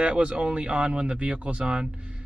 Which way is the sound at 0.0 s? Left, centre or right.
Right.